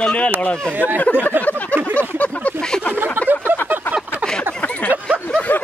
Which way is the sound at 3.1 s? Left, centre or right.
Right.